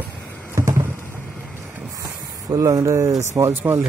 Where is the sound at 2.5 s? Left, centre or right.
Right.